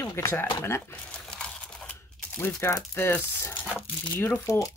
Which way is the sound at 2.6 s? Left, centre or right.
Left.